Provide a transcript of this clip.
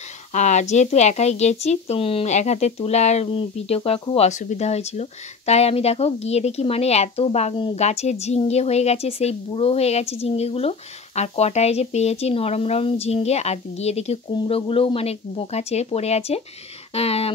আর যেহেতু একাই গেছি, তো এক হাতে তোলার ভিডিও করা খুব অসুবিধা হয়েছিল। তাই আমি দেখো গিয়ে দেখি মানে এত গাছে ঝিঙ্গে হয়ে গেছে, সেই বুড়ো হয়ে গেছে ঝিঙ্গেগুলো। আর কটায় যে পেয়েছি নরম নরম ঝিঙ্গে। আর গিয়ে দেখি কুমড়োগুলোও মানে বোকা ছেড়ে পড়ে আছে।